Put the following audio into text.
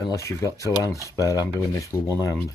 Unless you've got two hands spare, I'm doing this with one hand.